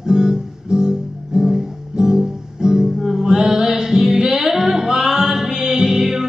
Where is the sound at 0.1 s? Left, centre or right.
Centre.